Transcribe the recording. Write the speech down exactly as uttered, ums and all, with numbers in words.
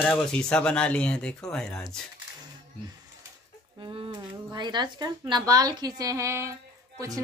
वो शीशा बना लिए हैं, देखो भाई राज। हम्म भाई राज का ना बाल खींचे हैं कुछ।